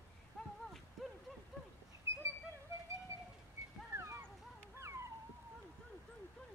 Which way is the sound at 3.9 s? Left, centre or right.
Right.